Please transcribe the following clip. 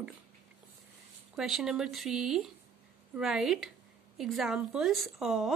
Question number 3, write examples of.